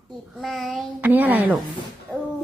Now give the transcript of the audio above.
อีกไหม อันนี้อะไรลูก อู